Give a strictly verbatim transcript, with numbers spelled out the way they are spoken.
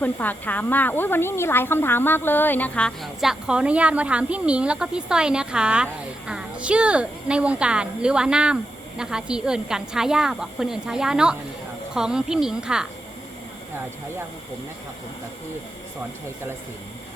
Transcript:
พิ่นฝากถามมาโอ้ยวันนี้มีหลายคำถามมากเลยนะคะ จะขออนุญาตมาถามพี่หมิงแล้วก็พี่สร้อยนะคะอ่าชื่อในวงการหรือว่านามนะคะที่เอิ่นกันฉายาบอกคนเอิ่นฉายาเนาะ ของพี่หมิงค่ะ อ่าฉายาของผมนะครับผมก็คือสอนชัยกาลสินธุ์